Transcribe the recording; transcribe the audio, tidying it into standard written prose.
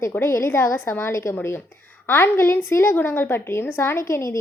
கூட எளிதாக சமாளிக்க முடியும். ஆண்களின் சில குணங்கள் பற்றியும் சாணக்கிய நீதி.